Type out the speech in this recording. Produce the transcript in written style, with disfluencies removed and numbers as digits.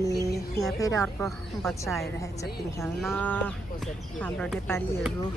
अनि यहाँ फेरि अर्को बच्चा आइरहेको छ खेल्न, हाम्रो नेपालीहरू।